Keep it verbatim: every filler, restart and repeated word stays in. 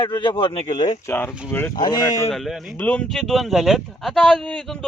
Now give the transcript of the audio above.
नायट्रोच्या फवारणी केलोय. चार वेळेस आणि नायट्रो झाले आणि ब्लूमची दोन झाल्यात. आता आज इथून.